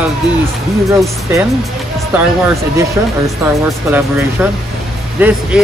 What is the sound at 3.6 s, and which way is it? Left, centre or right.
Speech, centre.